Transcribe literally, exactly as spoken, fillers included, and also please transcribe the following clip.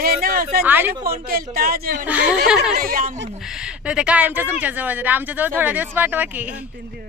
हे ना संजयने फोन केलता, जेवण केलंय, तिकडे या म्हणून. नाही, ते कायमच्या तुमच्या जवळ, आमच्या जवळ थोडा दिवस पाठवा की.